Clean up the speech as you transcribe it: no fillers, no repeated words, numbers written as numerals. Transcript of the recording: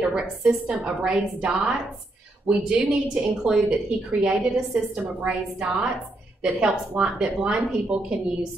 A system of raised dots. We do need to include that he created a system of raised dots that helps blind people can use.